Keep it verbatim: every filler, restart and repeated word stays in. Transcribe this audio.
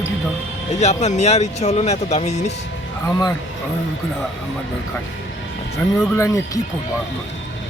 এই যে আপনার নেওয়ার ইচ্ছা হলো না এত দামি জিনিস? আমার ওইগুলো আমার দরকার, আমি ওইগুলা নিয়ে কী করবো আমার?